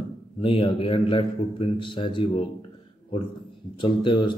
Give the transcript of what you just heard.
नहीं आ गई। And left footprints as he walked, और चलते हुए।